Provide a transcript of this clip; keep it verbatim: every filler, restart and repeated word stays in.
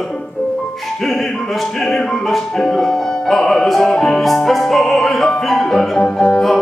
Stille, stille, stille, also ist es euer Wille.